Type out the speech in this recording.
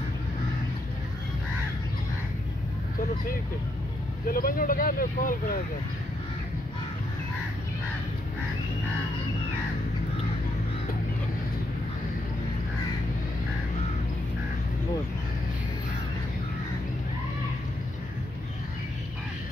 چلو ٹھیک ہے، چلو ونڄݨ لڳا، میں کال کرا۔